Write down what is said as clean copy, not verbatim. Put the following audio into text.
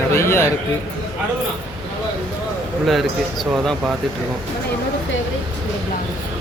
நிறையா இருக்குது, உள்ளே இருக்குது. ஸோ அதான் பார்த்துட்ருக்கோம். என்னோட ஃபேவரட் இந்த பிளாக்.